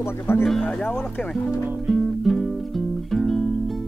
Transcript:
Para que allá los queme.